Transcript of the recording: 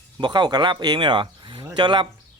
บ่เข้าก็รับเองไม่เหรอ เจ้ารับ